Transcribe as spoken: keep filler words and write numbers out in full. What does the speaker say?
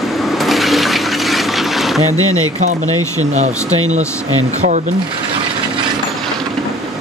And then a combination of stainless and carbon.